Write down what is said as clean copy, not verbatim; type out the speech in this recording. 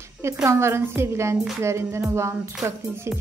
Ekranların sevilen dizilerinden olan Tutsak dizisi.